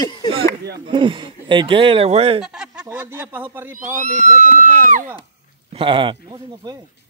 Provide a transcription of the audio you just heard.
¿En qué le fue? Todo el día pasó para arriba y para abajo, mi bicicleta no fue arriba. No, si no fue.